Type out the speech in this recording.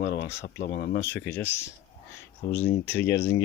Var, saplamalarından sökeceğiz. İşte bu trigger zincir.